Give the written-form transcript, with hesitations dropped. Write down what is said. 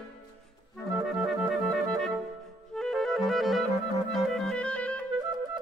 (no speech)